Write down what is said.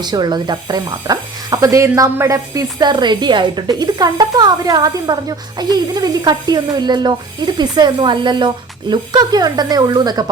ആവശ്യമുള്ളതിന്റെ അത്രയും മാത്രം. അപ്പോൾ ദേ നമ്മുടെ പിസ്സ റെഡി ആയിട്ടുണ്ട്. ഇത് കണ്ടപ്പോൾ അവർ ആദ്യം പറഞ്ഞു, അയ്യേ ഇതിന് വലിയ കട്ടിയൊന്നും ഇല്ലല്ലോ, ഇത് പിസ്സ ഒന്നും അല്ലല്ലോ, ലുക്കൊക്കെ ഉണ്ടെന്നേ ഉള്ളൂ എന്നൊക്കെ.